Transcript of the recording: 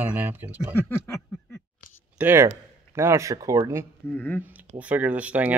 Out of napkins, bud. There. Now it's recording. We'll figure this thing